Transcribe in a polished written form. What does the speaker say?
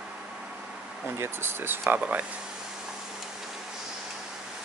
Und jetzt ist es fahrbereit.